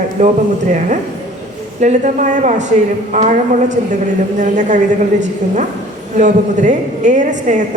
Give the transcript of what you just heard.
ലോപമുദ്രയാണ്. ലളിതമായ ഭാഷയിലും ആഴമുള്ള ചിന്തകളിലും നിറഞ്ഞ കവിതകൾ രചിക്കുന്ന ലോപമുദ്രയെ ഏറെ സ്നേഹത്തോടെ.